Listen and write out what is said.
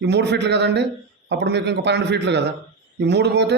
ఈ 3 ఫీట్లు కదండి, అప్పుడు మీకు ఇంకో 12 ఫీట్లు కదా. ఈ 3 పోతే.